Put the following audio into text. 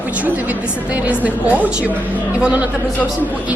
Почути від 10 різних коучів, і воно на тебе зовсім по.